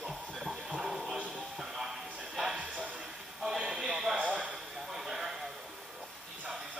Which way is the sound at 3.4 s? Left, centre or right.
Centre.